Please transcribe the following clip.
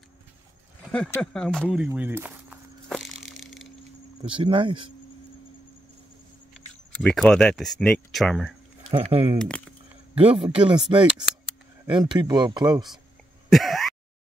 I'm booty with it. But she nice. We call that the snake charmer. Good for killing snakes and people up close.